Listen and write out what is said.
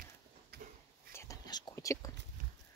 Где там наш котик?